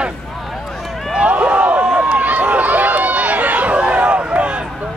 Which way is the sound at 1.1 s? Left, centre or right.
Right.